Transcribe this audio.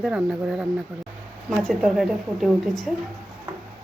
রান্না করে। মাছের তরকারিটা ফুটে উঠেছে।